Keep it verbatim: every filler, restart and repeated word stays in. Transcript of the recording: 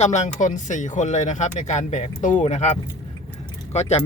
กำลังคน สี่ คนเลยนะครับ ในการแบกตู้นะครับ ก็จะ